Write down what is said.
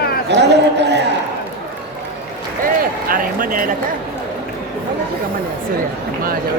करा जरा टाळ्या. अरे म्हणे यायला का? माझ्या.